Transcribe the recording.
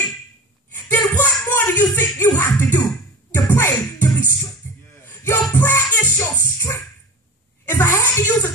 Then what more do you think you have to do to pray to be strengthened? Your prayer is your strength. If I had to use a